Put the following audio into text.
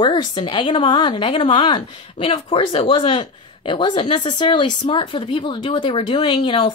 Worse and egging them on and egging them on. I mean, of course it wasn't necessarily smart for the people to do what they were doing, you know,